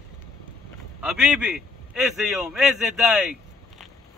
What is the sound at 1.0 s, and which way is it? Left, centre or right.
A man's voice, centre.